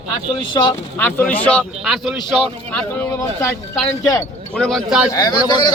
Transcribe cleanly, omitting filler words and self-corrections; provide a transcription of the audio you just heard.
4800, 4800, 4800, 4849, টানেন কে? 49, 49।